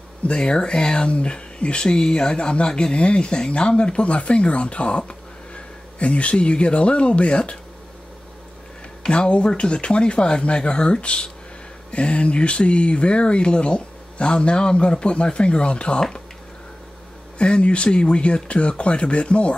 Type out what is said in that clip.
There, and you see I'm not getting anything. Now I'm going to put my finger on top, and you see you get a little bit. Now over to the 25 megahertz, and you see very little. Now I'm going to put my finger on top, and you see we get quite a bit more.